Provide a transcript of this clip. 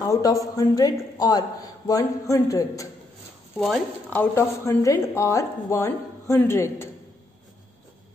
Out of 100 or 100th. 1 out of 100 or 100th.